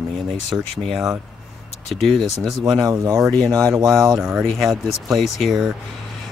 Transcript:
Me, and they searched me out to do this. And this is when I was already in Idyllwild. I already had this place here.